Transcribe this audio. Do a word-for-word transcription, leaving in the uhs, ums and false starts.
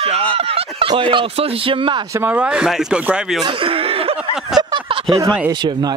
Oh, yo, sausage and mash, am I right? Mate, it's got gravy on it. Here's my issue of night.